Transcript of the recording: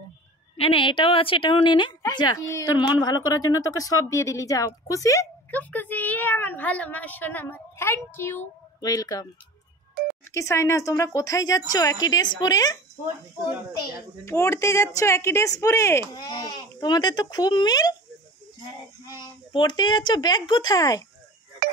এনে এটাও আছে, এটাও নে নে, যা, তোর মন ভালো করার জন্য তোকে সব দিয়ে দিলি, যাও। খুশি? খুব খুশি, আমার ভালো মা, সোনা মা, thank you. Welcome. কি সাইনাস, তোমরা কোথায় যাচ্ছ একই ড্রেস পরে? পড়তে যাচ্ছ একই ড্রেস পরে? তোমাদের তো খুব মিল। পড়তে যাচ্ছ, ব্যাগ কোথায়?